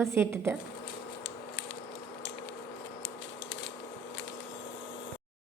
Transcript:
சேர்த்துட்டேன்.